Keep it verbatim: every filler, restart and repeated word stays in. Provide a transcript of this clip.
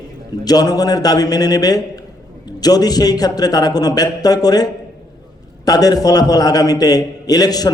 জনগণের দাবি মেনে নেবে। যদি সেই ক্ষেত্রে তারা কোনো ব্যত্যয় করে, তাদের ফলাফল আগামীতে ইলেকশন।